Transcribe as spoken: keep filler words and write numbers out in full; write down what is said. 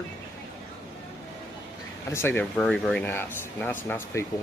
I just say they're very, very nice. Nice, nice people.